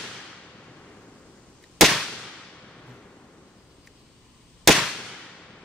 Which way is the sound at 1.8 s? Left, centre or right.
Centre.